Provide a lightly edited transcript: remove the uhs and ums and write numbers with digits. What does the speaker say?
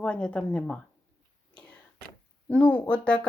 Там нема. Ну, от така.